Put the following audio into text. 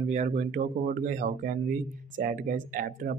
We are going to talk about guys how can we set guys after.